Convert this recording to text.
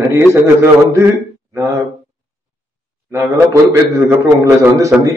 நடிகர் சங்கத்துல வந்து நாங்கெல்லாம் பொறுப்பேற்றதுக்கு அப்புறம் உங்களை வந்து சந்திக்க.